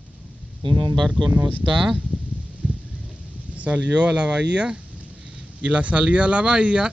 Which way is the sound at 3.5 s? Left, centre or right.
Right.